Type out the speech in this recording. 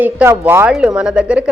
ఇక వాళ్ళు మన దగ్గరికి.